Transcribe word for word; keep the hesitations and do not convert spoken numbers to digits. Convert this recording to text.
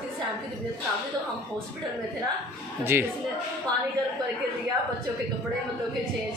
Sam की तबीयत खराब थी तो हम हॉस्पिटल में थे ना। जी। इसने पानी गर्म करके दिया, बच्चों के कपड़े मतलब के चेंज।